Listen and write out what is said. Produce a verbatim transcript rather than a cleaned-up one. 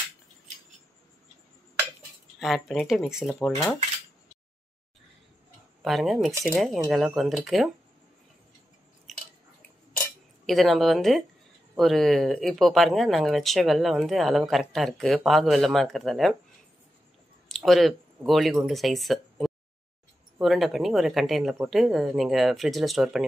Add பண்ணிவிட்டு மிக்சியில் போடலாம். பாருங்கள், மிக்சியில் இந்த அளவுக்கு வந்திருக்கு. இதை நம்ம வந்து ஒரு இப்போது பாருங்கள், நாங்கள் வச்ச வெல்லம் வந்து அளவு கரெக்டாக இருக்குது. பாகு வெல்லமாக இருக்கிறதால ஒரு கோலி குண்டு சைஸு உருண்டை பண்ணி ஒரு கண்டெய்னரில் போட்டு நீங்கள் ஃப்ரிட்ஜில் ஸ்டோர் பண்ணி.